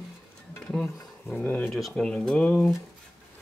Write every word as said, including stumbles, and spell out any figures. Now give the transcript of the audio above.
Okay, and then I'm just gonna go.